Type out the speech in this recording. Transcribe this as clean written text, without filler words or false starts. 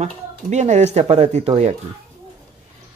Viene de este aparatito de aquí.